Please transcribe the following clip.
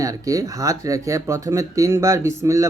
আর কি হাত রেখে প্রথমে তিনবার বিসমিল্লাহ।